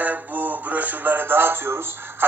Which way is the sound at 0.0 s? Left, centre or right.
Right.